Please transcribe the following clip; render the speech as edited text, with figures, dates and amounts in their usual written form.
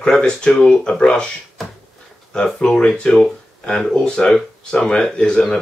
Crevice tool, a brush, a flooring tool, and also somewhere is an